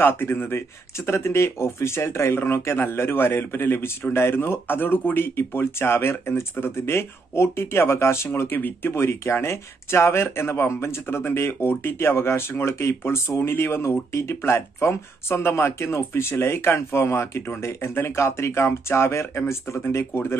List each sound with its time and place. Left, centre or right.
0.0 s speech: left